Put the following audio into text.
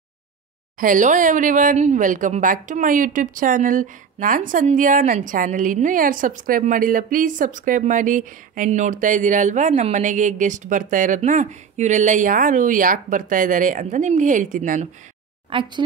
Hello everyone, welcome back to my YouTube channel. ನಾನು ಸಂಧ್ಯಾ. ನನ್ನ channel ಇನ್ನೂ ಯಾರು ಸಬ್ಸ್ಕ್ರೈಬ್ ಮಾಡಿಲ್ಲ, ಪ್ಲೀಸ್ ಸಬ್ಸ್ಕ್ರೈಬ್ ಮಾಡಿ. ಆ್ಯಂಡ್ ನೋಡ್ತಾ ಇದ್ದೀರಾ ಅಲ್ವಾ, ನಮ್ಮ ಮನೆಗೆ ಗೆಸ್ಟ್ ಬರ್ತಾ ಇರೋದನ್ನ, ಇವರೆಲ್ಲ ಯಾರು, ಯಾಕೆ ಬರ್ತಾ ಇದ್ದಾರೆ ಅಂತ ನಿಮ್ಗೆ ಹೇಳ್ತೀನಿ ನಾನು. ಆ್ಯಕ್ಚುಲಿ.